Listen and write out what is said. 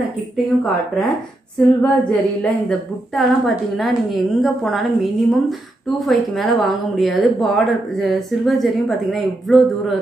நான் கிட்டையும் காட்டுறேன். சில்வர் ஜரியில் இந்த புட்டாலாம் பார்த்தீங்கன்னா நீங்கள் எங்கே போனாலும் மினிமம் 25க்கு மேலே வாங்க முடியாது. பார்டர் சில்வர் ஜரியும் பார்த்தீங்கன்னா எவ்வளோ தூரம்.